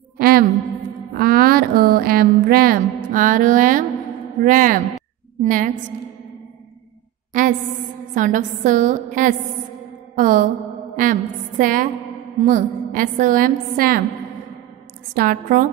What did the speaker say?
M, R O M, ram, R O M, ram. Next S, sound of S, S O M, S M, S O M, Sam. Start from.